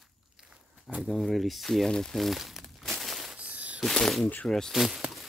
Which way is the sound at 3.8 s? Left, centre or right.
Centre.